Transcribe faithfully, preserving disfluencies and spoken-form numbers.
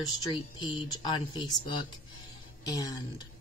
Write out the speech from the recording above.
Street page on Facebook, and